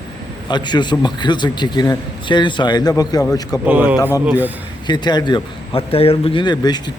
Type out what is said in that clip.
Açıyorsun bakıyorsun kekine. Senin sayende bakıyorum üç kapalı tamam Of, of. diyor. Yeter diyor. Hatta yarın bugün de 5 litre.